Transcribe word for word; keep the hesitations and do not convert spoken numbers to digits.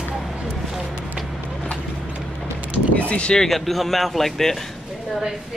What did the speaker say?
You see Sherry got to do her mouth like that.